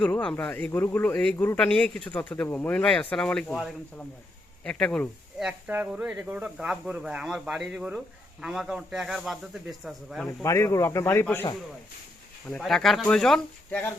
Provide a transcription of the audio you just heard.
গরু, আমরা এই গরুটা নিয়ে কিছু তথ্য দেবো। মমিন ভাই, আসসালামু আলাইকুম। ওয়ালাইকুম সালাম ভাই। একটা গরু? একটা গরু, এটা গরুটা গাব গরু ভাই, আমার বাড়ির গরু, আমার কারণ টাকার বাধ্যতে ব্যস্ত আছে ভাই। মানে বাড়ির গরু, আপনার বাড়ির পোষা? গরু ভাই। মানে টাকার প্রয়োজন। টাকার।